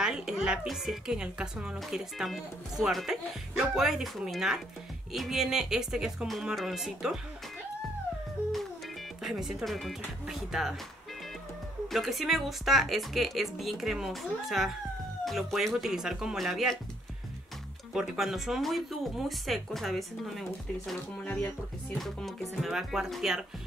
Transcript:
El lápiz, si es que en el caso no lo quieres tan fuerte, lo puedes difuminar. Y viene este que es como un marroncito. Ay, me siento recontra agitada. Lo que sí me gusta es que es bien cremoso, o sea, lo puedes utilizar como labial. Porque cuando son muy, muy secos, a veces no me gusta utilizarlo como labial porque siento como que se me va a cuartear.